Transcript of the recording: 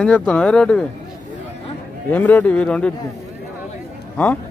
ఏం చెప్తున్నావు? ఏ రేటు ఇవి? ఏం రేటు ఇవి రెండింటికి?